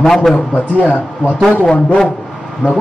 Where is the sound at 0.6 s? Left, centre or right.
Left.